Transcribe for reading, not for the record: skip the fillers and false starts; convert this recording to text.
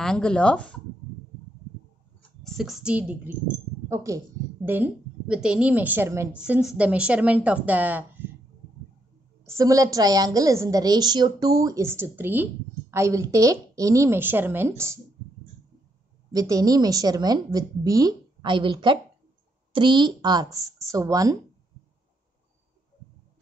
Angle of 60 degree. Okay, then with any measurement, since the measurement of the similar triangle is in the ratio 2:3, I will take any measurement. With any measurement with B, I will cut 3 arcs. So 1,